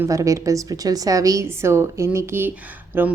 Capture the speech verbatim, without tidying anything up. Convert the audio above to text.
வரவேற்பு ஸ்பிரிச்சுவல் சாவி. ஸோ இன்னைக்கு ரொம்ப.